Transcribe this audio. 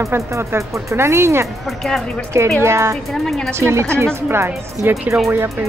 Enfrente del hotel porque una niña Porque a Rivers quería 6 de la mañana chili cheese fries y yo quiero voy a pedir.